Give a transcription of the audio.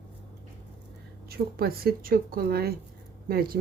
Çok basit, çok kolay mercimek.